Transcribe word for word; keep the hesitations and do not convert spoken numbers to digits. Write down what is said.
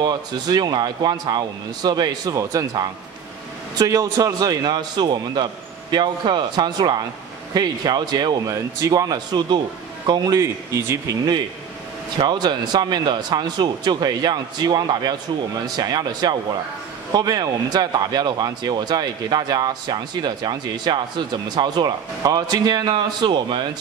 只是用来观察我们设备是否正常。最右侧的这里呢是我们的标刻参数栏，可以调节我们激光的速度、功率以及频率，调整上面的参数就可以让激光打标出我们想要的效果了。后面我们在打标的环节，我再给大家详细的讲解一下是怎么操作了。好，今天呢是我们。